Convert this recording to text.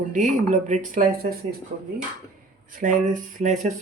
ఇందులో bread slices వేసుకోండి. Slices.